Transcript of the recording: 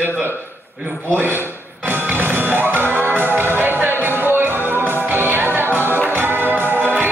Это любовь. Это любовь. И я.